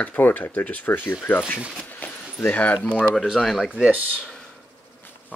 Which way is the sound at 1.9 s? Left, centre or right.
Left.